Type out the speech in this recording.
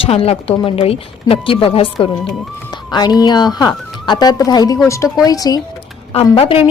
छान लागतो मंडळी, नक्की बघाच करून तुम्ही. आणि हां, आता राहिली गोष्ट कोयची. आंबाप्रेमी.